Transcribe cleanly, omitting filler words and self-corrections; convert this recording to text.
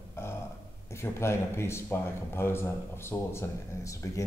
If you're playing a piece by a composer of sorts and it's a beginning.